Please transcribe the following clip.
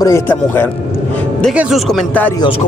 Y esta mujer? Dejen sus comentarios.